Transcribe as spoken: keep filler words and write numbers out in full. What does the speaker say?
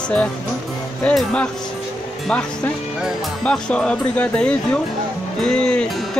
Certo, viu? Ei, Marcos, Marcos, né? É, Marcos. Marcos, obrigado aí, viu? E